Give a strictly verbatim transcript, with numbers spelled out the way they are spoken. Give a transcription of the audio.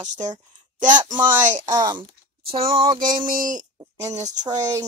There that my um, son-in-law gave me in this tray.